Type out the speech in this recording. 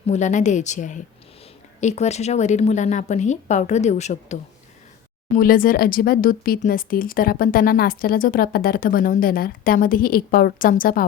मुलांना द्यायची आहे. 1 वर्षाच्या वरील मुलांना आपण ही पावडर देऊ शकतो. मुलं जर अजिबात दूध पित नसतील तर आपण त्यांना नाश्त्याला जो पदार्थ बनवून देणार त्यामध्येही एक चमचा.